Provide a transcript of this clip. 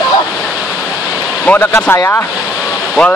Mau dekat saya? Boleh.